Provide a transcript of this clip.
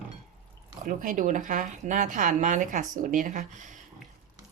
คลุกให้ดูนะคะ น่าทานมากเลยค่ะสูตรนี้นะคะ